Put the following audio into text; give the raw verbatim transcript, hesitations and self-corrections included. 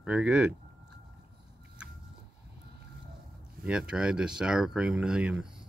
Very good. Yep, tried the sour cream and onion.